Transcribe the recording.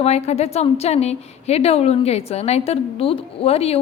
किंवा एखाद्या चमच्याने हे ढवळून घ्यायचं, नाहीतर दूध वर येऊन.